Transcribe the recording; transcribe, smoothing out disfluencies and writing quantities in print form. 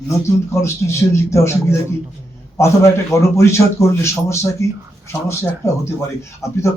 নতুন কনস্টিটিউশন লিখতে অসুবিধা কি? অথবা একটা গণপরিষদ করলে সমস্যা কি? সমস্যা একটা হতে পারে, আপনি তো।